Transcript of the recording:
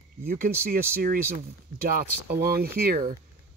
You can see a series of dots along here.